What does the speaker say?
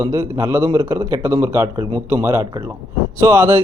வந்து நல்லதும் இருக்கிறது, கெட்டதும் இருக்க ஆட்கள், முத்து மாதிரி ஆட்கள்லாம். ஸோ அதை